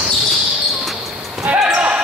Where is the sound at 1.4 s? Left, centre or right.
Right.